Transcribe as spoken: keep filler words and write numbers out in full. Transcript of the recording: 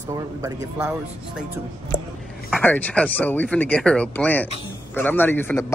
Store. We better get flowers. Stay tuned. All right, y'all. So we finna get her a plant, but I'm not even finna buy.